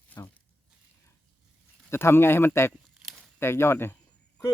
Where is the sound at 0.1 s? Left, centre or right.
Left.